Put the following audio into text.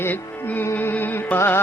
(no speech)